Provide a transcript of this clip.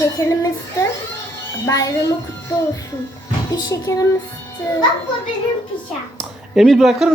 Şekerimiz de bayramı kutlu olsun. Bir şekerimiz de. Bak bu benim pişem. Emir bırakır.